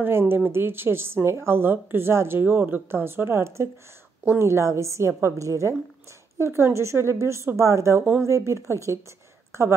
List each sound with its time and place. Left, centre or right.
0.0 s a woman's voice: right